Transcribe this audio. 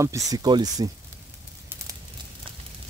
Piscicole ici.